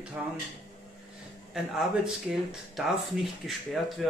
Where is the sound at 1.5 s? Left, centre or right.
Centre.